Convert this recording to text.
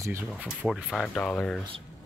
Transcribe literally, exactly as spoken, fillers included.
These are going for forty-five dollars.